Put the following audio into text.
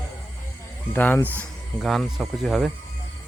Dance, গান সব কিছু হবে।